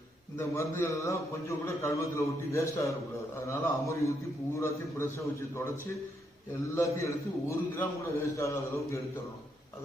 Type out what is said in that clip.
இந்த மருந்துகள் எல்லாம் கொஞ்சம் கூட கல்வத்தில் ஒட்டி வேஸ்ட் ஆகிடக்கூடாது. அதனால அமரி ஊற்றி பூராத்தையும் ப்ரெஷ்ஷை வச்சு தொடச்சி எல்லாத்தையும் எடுத்து 1 கிராம் கூட வேஸ்ட் ஆகாத அளவுக்கு எடுத்துடணும்.